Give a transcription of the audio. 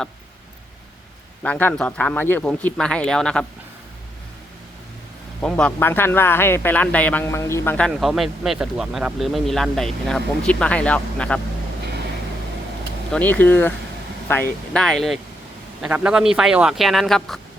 บางท่านสอบถามมาเยอะผมคิดมาให้แล้วนะครับ ผมบอกบางท่านว่าให้ไปร้านใดบางท่านเขาไม่สะดวกนะครับ หรือไม่มีร้านใดนะครับ ผมคิดมาให้แล้วนะครับ ตัวนี้คือใส่ได้เลย นะครับ แล้วก็มีไฟออกแค่นั้นครับ